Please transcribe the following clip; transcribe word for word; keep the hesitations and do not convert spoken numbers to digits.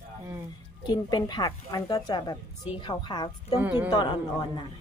อืม กินเป็นผักมันก็จะแบบสีขาวๆ ต้องกินตอนอ่อนๆนะ